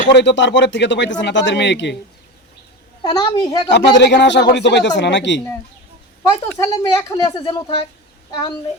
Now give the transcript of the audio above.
পরে তো তারপরে থেকে তো পাইতেছে না তাদের মেয়েকে। এখন আমি আপনাদের এখানে আসার পরেই তো পাইতেছে না নাকি? হয়তো ছেলে মেয়ে এখানে আছে যেন থাক, এখন।